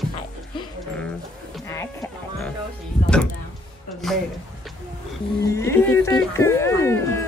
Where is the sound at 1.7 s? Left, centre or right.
Centre.